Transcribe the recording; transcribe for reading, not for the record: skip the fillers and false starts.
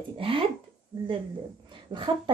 هاد الخط.